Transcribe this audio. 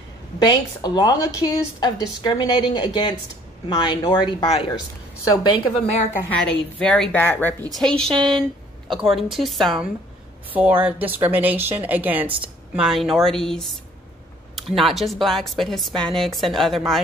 Banks long accused of discriminating against minority buyers. So Bank of America had a very bad reputation, according to some, for discrimination against minorities, not just blacks, but Hispanics and other